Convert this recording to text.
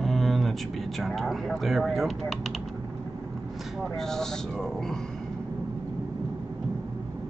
And that should be Agenta. There we go. So.